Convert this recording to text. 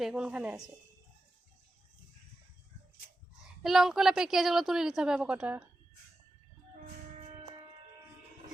কোনখানে আছে? এই লঙ্কাগুলো পেকে আছে, ওগুলো তুলে নিতে হবে আবার কটা।